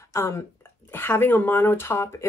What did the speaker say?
Having a monotop